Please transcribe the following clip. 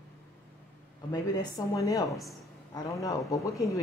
Or maybe that's someone else. I don't know. But what can you